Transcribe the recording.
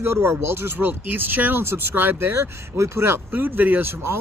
Go to our Wolters World Eats channel and subscribe there. And we put out food videos from all